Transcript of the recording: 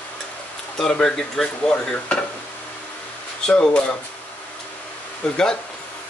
Thought I better get a drink of water here. So we've got